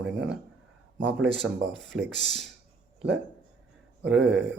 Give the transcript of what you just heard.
அப்படின்னா மாப்பிள்ளை சம்பா ஃப்ளெக்ஸில் ஒரு.